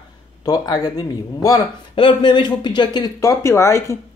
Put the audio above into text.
Thor HDMI. Vambora? Galera, primeiramente vou pedir aquele top like.